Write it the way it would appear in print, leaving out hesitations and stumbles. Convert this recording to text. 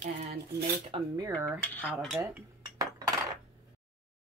and make a mirror out of it.